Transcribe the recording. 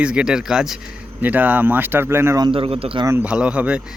গেটের কাজ, যেটা মাস্টার প্ল্যানের অন্তর্গত, কারণ ভালোভাবে।